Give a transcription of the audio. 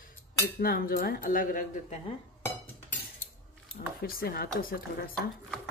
इतना हम जो है अलग रख देते हैं और फिर से हाथों से थोड़ा सा।